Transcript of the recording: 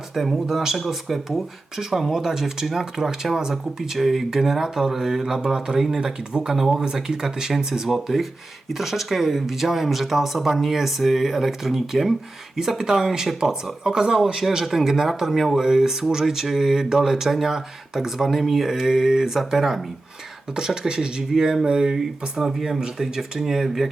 Temu do naszego sklepu przyszła młoda dziewczyna, która chciała zakupić generator laboratoryjny, taki dwukanałowy za kilka tysięcy złotych i troszeczkę widziałem, że ta osoba nie jest elektronikiem i zapytałem się po co. Okazało się, że ten generator miał służyć do leczenia tak zwanymi zaperami. No troszeczkę się zdziwiłem i postanowiłem, że tej dziewczynie w